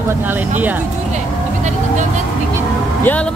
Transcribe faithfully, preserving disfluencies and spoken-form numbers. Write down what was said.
Buat ngalahin dia. Jujur deh, tapi tadi tegang kan sedikit. Ya.